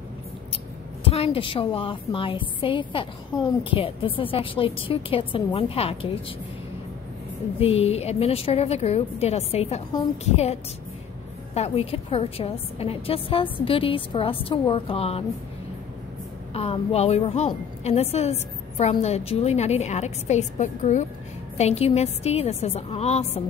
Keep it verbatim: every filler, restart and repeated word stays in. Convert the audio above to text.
Time to show off my Safe at Home kit. This is actually two kits in one package. The administrator of the group did a Safe at Home kit that we could purchase, and it just has goodies for us to work on um, while we were home. And this is from the Julie Nutting Addicts Facebook group. Thank you, Misty. This is an awesome